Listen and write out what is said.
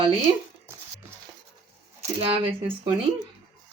ఇలా వేసేసుకొని.